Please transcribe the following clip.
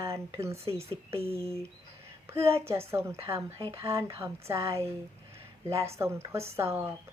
ถึง 40 ปี เพื่อจะทรงทำให้ท่านถ่อมใจ และทรงทดสอบ